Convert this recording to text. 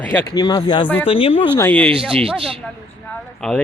Jak nie ma wjazdu, to nie można jeździć. Ja uważam na ludzi, no ale... Ale